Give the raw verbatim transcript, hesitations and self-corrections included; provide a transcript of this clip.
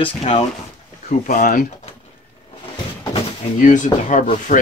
Discount coupon and use it to Harbor Freight.